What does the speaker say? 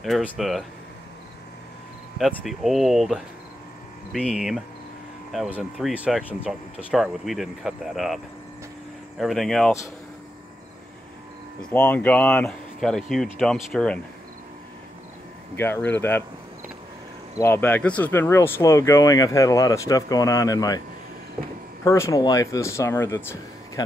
That's the old beam. That was in three sections to start with. We didn't cut that up. Everything else is long gone. Got a huge dumpster and got rid of that a while back. This has been real slow going. I've had a lot of stuff going on in my personal life this summer that's kind